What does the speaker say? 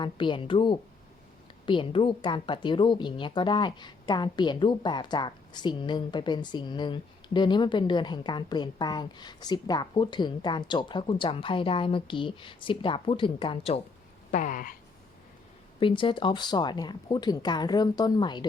เปลี่ยนรูป เปลี่ยนรูปการปฏิรูปอย่างเงี้ยก็ได้ การเปลี่ยนรูปแบบจากสิ่งหนึ่งไปเป็นสิ่งหนึ่ง เดือนนี้มันเป็นเดือนแห่งการเปลี่ยนแปลง10ดาบพูดถึงการจบถ้าคุณจำไพ่ได้เมื่อกี้10ดาบพูดถึงการจบ แต่ Princess of Swords เนี่ยพูดถึงการเริ่มต้นใหม่